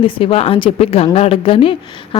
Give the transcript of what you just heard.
శివ అని చెప్పి గంగ అడగగానే.